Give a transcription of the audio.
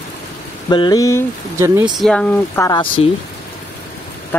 Beli jenis yang karasi.